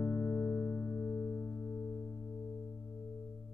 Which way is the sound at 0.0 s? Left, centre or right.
Left.